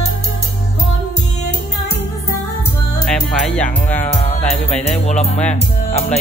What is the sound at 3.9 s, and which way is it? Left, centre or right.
Music, left.